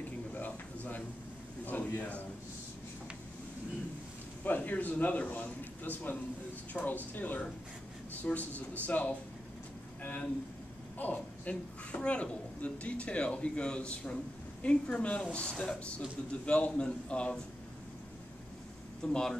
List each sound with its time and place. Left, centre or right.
0.3 s a sound: left
1.7 s a man's voice: left
4.4 s a man's voice: left
19.0 s a woman's voice: centre